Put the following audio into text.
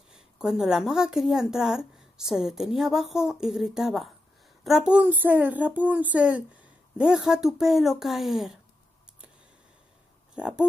Cuando la maga quería entrar, se detenía abajo y gritaba: «Rapunzel, Rapunzel, deja tu pelo caer».